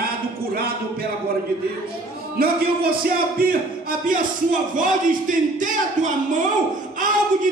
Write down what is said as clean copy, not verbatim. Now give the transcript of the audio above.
Curado pela glória de Deus. Não que você abrir a sua voz, estender a tua mão, algo de